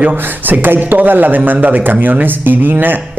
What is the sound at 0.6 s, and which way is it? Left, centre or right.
A man's voice, right.